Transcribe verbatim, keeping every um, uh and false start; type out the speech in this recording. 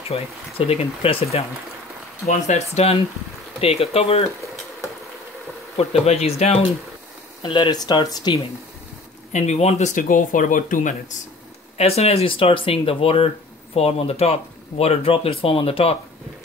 Choy, so they can press it down. Once that's done, take a cover, put the veggies down, and let it start steaming. And we want this to go for about two minutes. As soon as you start seeing the water form on the top, water droplets form on the top,